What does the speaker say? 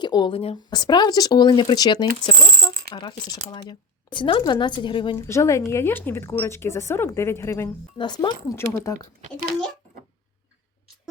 Оленя. Насправді ж олень не причетний. Це просто арахіс у шоколаді. Ціна 12 гривень. Желені яєшні від курочки за 49 гривень. На смак нічого так. Это мне?